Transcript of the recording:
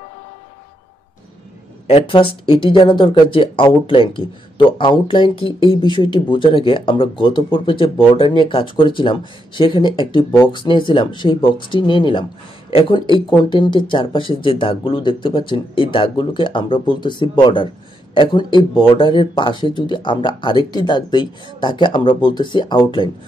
At first এটি জানা দরকার যে আউটলাইন কি। তো আউটলাইন কি এই বিষয়টি বোঝার আগে আমরা গত পর্বে যে বর্ডার নিয়ে কাজ করেছিলাম সেখানে একটি বক্স নিয়েছিলাম, সেই বক্সটি নিয়ে নিলাম। এখন এই কন্টেন্টের চারপাশে যে দাগগুলো দেখতে পাচ্ছেন এই দাগগুলোকে আমরা বলতেছি বর্ডার। এখন এই বর্ডারের পাশে যদি আমরা আরেকটি দাগ দেই তাকে আমরা বলতেছি আউটলাইন।